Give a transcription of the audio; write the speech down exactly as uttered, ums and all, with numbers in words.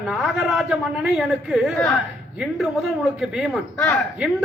நாகராஜ மன்னனே எனக்கு இன்று முதல் உனக்கு பீமன். இன்று.